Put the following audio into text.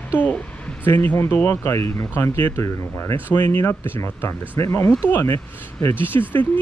と全日本同和会の関係というのがね、疎遠になってしまったんですね。まあ、元はね、実質的に